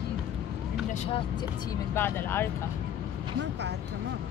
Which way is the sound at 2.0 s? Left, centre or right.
Centre.